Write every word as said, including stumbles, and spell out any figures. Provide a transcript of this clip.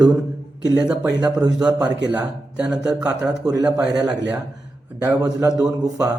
किल्ल्याचा पहिला प्रवेशद्वार पार केला. त्यानंतर कातळात कोरलेल्या पायऱ्या लागल्या. डाव्या बाजूला दोन गुफा.